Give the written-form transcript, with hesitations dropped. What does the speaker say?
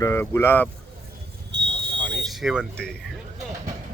गुलाब आणि शेवंते.